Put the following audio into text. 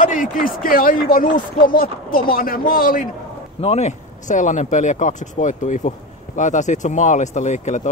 Kiskee aivan uskomattoman maalin. No niin, sellainen peli ja 2-1 voittu, Ifu. Lähdetään siitä sun maalista liikkeelle.